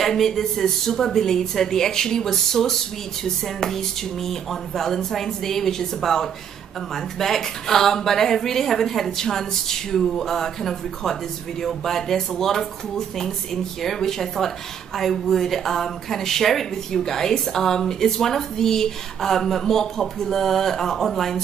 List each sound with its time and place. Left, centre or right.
0.0 s speech: centre